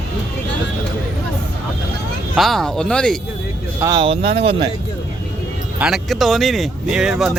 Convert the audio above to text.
ആ ഒന്ന് മതി. ആ ഒന്നാണ് ഒന്ന്. അനക്ക് തോന്നീനി നീ.